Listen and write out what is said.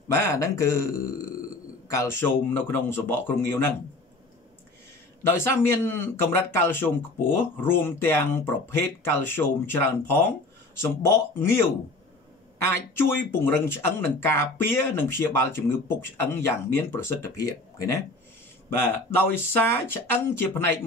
បាទ ហ្នឹងគឺកាល់ស្យូមនៅក្នុងសម្បកគ្រំងាវហ្នឹង។ ដោយសារមានកម្រិតកាល់ស្យូមខ្ពស់ រួមទាំងប្រភេទកាល់ស្យូមច្រើនផង សម្បកងាវអាចជួយពង្រឹងឆ្អឹង និងការពារនិងព្យាបាលជំងឺពុកឆ្អឹងយ៉ាងមានប្រសិទ្ធភាព ឃើញទេ? បាទ ដោយសារឆ្អឹងជាផ្នែក